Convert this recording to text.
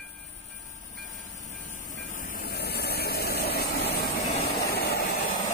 (no speech)